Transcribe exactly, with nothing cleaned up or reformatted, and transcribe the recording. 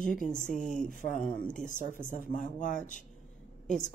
As you can see from the surface of my watch, it's